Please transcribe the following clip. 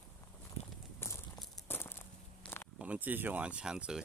我们继续往前走。